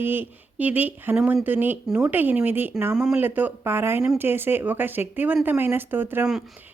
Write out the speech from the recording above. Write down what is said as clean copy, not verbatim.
ఇది హనుమంతుని 108 నామములతో పారాయణం చేసే ఒక శక్తివంతమైన స్తోత్రం.